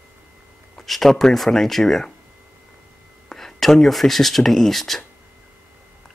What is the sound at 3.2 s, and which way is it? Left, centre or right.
Speech, centre.